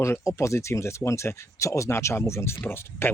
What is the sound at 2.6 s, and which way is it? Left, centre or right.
Speech, left.